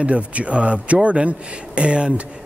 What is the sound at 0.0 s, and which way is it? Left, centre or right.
A man's voice, right.